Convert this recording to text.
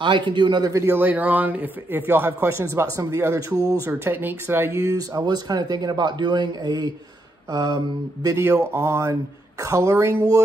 I can do another video later on if y'all have questions about some of the other tools or techniques that I use. I was kind of thinking about doing a video on coloring wood.